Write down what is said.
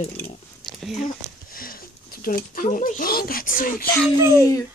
Yeah. Do you want to, oh, that's so cute.